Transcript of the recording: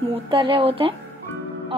Smooth कर रहे होते हैं।